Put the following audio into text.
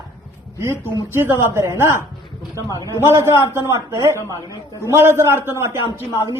ही तुमची जबाबदारी आहे ना. तुमच्या मागण्या तुम्हाला जर अडचण वाटतंय, तुमच्या मागण्या तुम्हाला जर अडचण वाटते, आमची मागणी.